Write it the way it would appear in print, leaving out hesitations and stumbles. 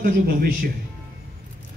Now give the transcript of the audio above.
का जो भविष्य है।